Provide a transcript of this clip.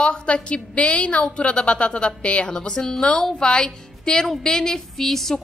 Corta aqui bem na altura da batata da perna. Você não vai ter um benefício.